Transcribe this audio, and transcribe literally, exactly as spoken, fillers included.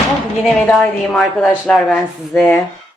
Oh, yine veda edeyim arkadaşlar ben size.